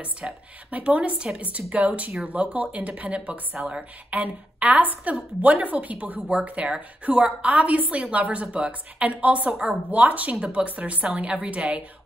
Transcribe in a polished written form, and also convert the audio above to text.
Tip. My bonus tip is to go to your local independent bookseller and ask the wonderful people who work there, who are obviously lovers of books and also are watching the books that are selling every day,